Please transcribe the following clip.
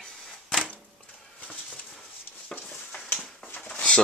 So